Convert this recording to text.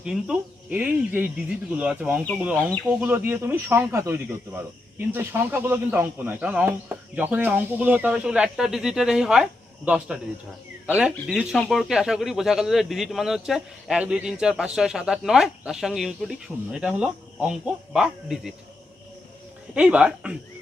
কিন্তু এই যে ডিজিটগুলো আছে বা অঙ্কগুলো দিয়ে তুমি সংখ্যা তৈরি করতে পারো, কিন্তু এই সংখ্যাগুলো কিন্তু অঙ্ক নয়, কারণ যখন এই অঙ্কগুলো হতে হবে সেগুলো একটা ডিজিটেরই হয়, 10টা ডিজিট হয়। তাহলে ডিজিট সম্পর্কে আশা করি বোঝা গেল যে ডিজিট মানে হচ্ছে 1 2 3 4 5 6 7 8 9, তার সঙ্গে ইনক্লুডিং 0, এটা হলো অঙ্ক বা ডিজিট। এইবার